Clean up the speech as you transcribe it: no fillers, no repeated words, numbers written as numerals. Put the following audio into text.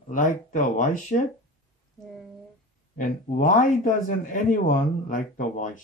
like the white sheep? No. And why doesn't anyone like the white